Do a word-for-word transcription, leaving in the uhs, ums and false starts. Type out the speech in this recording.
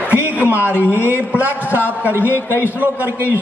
Kick मारी, plug साफ करी, कैसनो करके।